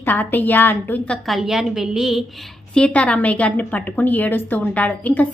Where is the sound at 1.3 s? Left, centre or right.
Centre.